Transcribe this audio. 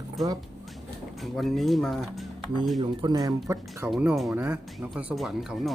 ครับ วันนี้มามีหลวงพ่อแนมวัดเขาหน่อนะนครสวรรค์เขาหน่อ